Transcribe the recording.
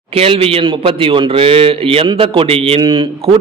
கேள்வி எண் 31. எந்த கொடியின்